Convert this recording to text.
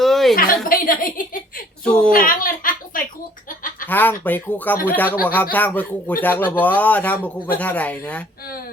ยนะ ทางไปไหน สู่ ทางละทางไปคุก ทางไปคุกครับ ฮู้จักก็บ่ครับ ทางไปคุกฮู้จักแล้วบ่ ทางไปคุกไปทางใดนะ เออ